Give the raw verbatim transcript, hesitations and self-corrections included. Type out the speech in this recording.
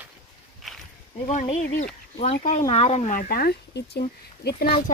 ఇదిగోండి, ఇది వంకాయ నార అనమాట. ఈ చిన్న విత్తనాలు.